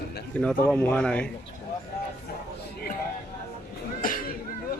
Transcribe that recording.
Tino toba muhan age.